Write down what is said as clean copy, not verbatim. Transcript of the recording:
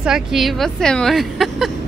Só aqui e você, amor.